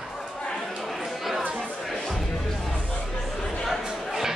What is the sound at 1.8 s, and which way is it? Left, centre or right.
Music, centre.